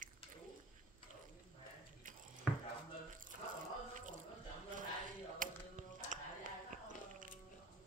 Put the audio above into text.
Mẹ. Giọng lên, nó còn nói giọng lên lại đi rồi phát lại đi ai phát.